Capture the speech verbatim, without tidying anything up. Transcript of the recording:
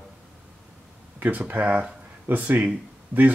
Gives a path. Let's see. These